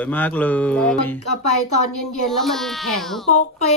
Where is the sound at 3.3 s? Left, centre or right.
Centre.